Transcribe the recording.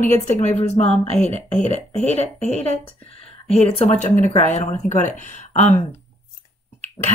He gets taken away from his mom. I hate it. I hate it. I hate it. I hate it. I hate it so much. I'm going to cry. I don't want to think about it.